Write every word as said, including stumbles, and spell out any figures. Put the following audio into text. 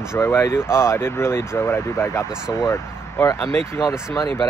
Enjoy what I do. Oh, I didn't really enjoy what I do, but I got this award. Or I'm making all this money, but